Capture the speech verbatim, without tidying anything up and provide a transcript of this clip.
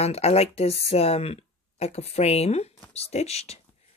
And I like this, um, like a frame stitched.